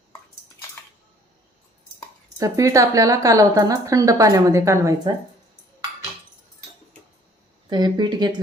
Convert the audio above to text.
तर पीठ आपल्याला कालवताना थंड पाण्यामध्ये कालवायचं. तर हे पीठ घेतलं.